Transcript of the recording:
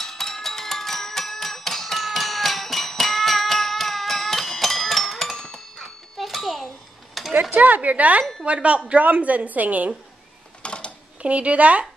Good job, you're done? What about drums and singing? Can you do that?